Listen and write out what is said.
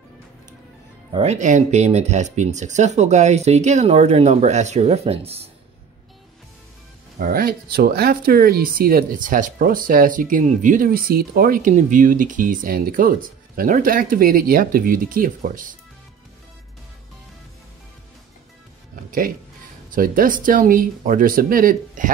Alright, and payment has been successful, guys. So you get an order number as your reference. Alright, so after you see that it has processed, you can view the receipt or you can view the keys and the codes. So in order to activate it, you have to view the key, of course. Okay, so it does tell me order submitted.